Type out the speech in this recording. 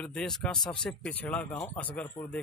देश का सबसे पिछड़ा गांव असगरपुर।